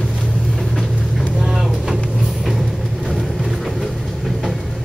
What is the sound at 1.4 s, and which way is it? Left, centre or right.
Vehicle, centre.